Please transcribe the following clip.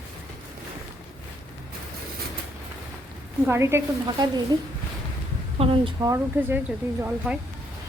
গাড়িটা একটু ঢাকা দিয়ে দিই, কারণ ঝড় উঠেছে, যদি জল হয়।